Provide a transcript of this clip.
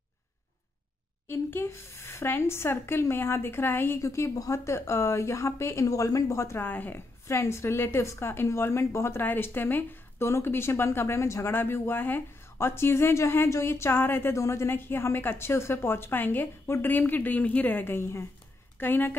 इनके friend circle में यहाँ दिख रहा है ये, क्योंकि बहुत यहाँ पे इन्वॉल्वमेंट बहुत रहा है, फ्रेंड्स रिलेटिव्स का इन्वॉल्वमेंट बहुत रहा है रिश्ते में। दोनों के बीच में बंद कमरे में झगड़ा भी हुआ है और चीज़ें जो हैं जो ये चाह रहे थे दोनों जने कि हम एक अच्छे उस पर पहुँच पाएंगे, वो ड्रीम की ड्रीम ही रह गई हैं कहीं ना।